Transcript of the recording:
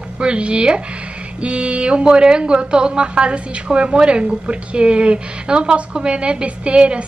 Por dia. E o morango, eu tô numa fase assim de comer morango, porque eu não posso comer, né, besteira.